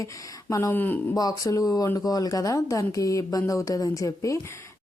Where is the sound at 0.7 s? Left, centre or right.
Left.